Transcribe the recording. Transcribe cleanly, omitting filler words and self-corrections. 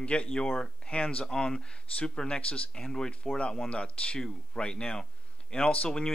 Get your hands on SuperNexus Android 4.1.2 right now. And also, when you